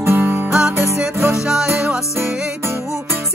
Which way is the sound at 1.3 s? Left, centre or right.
Centre.